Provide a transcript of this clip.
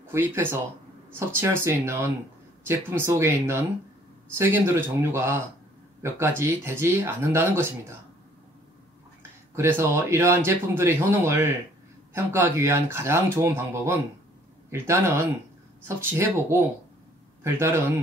구입해서 섭취할 수 있는 제품 속에 있는 세균들의 종류가 몇 가지 되지 않는다는 것입니다. 그래서 이러한 제품들의 효능을 평가하기 위한 가장 좋은 방법은 일단은 섭취해보고 별다른